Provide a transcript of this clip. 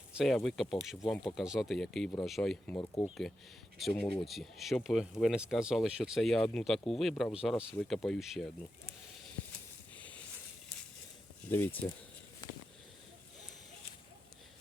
Це я викопав, щоб вам показати, який врожай морковки в цьому році. Щоб ви не сказали, що це я одну таку вибрав, зараз викопаю ще одну. Дивіться.